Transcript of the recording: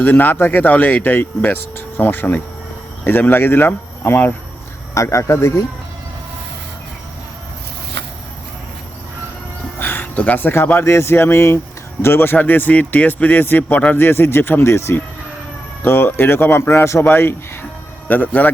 যদি না থাকে তাহলে এটাই বেস্ট, সমস্যা নেই। এই যে আমি লাগিয়ে দিলাম আমার একটা দেখি। তো গাছে খাবার দিয়েছি আমি, জৈব সার দিয়েছি, টিএসপি দিয়েছি, পটাশ দিয়েছি, জিপসাম দিয়েছি। তো এরকম আপনারা সবাই যারা।